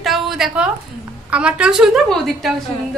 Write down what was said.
তাও দেখো, আমারটাও সুন্দর, বৌদিরটাও সুন্দর।